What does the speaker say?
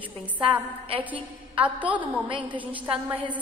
Pensar é que a todo momento a gente está numa resistência.